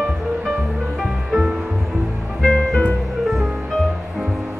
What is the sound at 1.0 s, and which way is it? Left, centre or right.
Music, centre.